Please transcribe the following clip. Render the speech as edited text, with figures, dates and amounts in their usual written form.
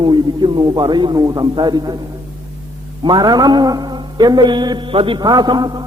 ഇരിക്കുന്നു, പറയുന്നു, സംസാരിക്കുന്നു. മരണം എന്ന ഈ പ്രതിഭാസം